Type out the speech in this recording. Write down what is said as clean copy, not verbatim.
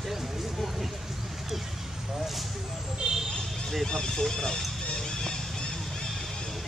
នេះថតចូលត្រូវ។